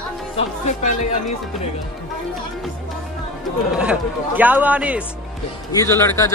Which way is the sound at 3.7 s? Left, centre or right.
Centre.